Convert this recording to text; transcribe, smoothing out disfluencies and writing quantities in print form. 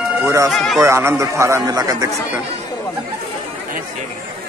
पूरा सबको आनंद उठा रहा है मेला का, देख सकते हैं।